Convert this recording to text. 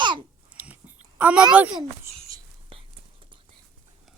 Ama bak.